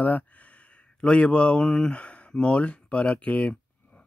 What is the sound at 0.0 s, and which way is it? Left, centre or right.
Speech, left.